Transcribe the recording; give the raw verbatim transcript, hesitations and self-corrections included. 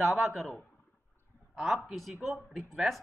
दावा करो, आप किसी को रिक्वेस्ट।